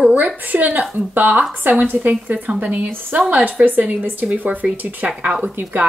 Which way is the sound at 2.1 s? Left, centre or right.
Right.